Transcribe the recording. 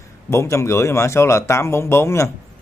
450, mã số là 844 nha.